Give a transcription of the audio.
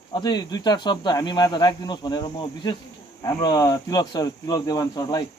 अझै दुई चार शब्द हामी माझ राखिदिनुहोस् भनेर म विशेष हाम्रो तिलक सर, तिलक देवान सरलाई।